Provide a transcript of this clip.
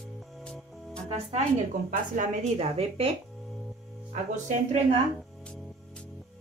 Acá está en el compás la medida BP. Hago centro en A.